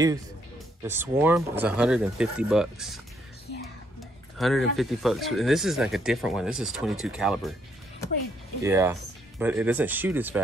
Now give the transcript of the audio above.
The Swarm is 150 bucks. Yeah. 150 bucks. And this is like a different one. This is 22 caliber. Wait. Yeah, but it doesn't shoot as fast.